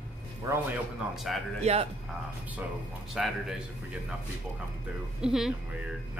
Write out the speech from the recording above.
We're only open on Saturdays. Yep. So on Saturdays, if we get enough people coming through and we're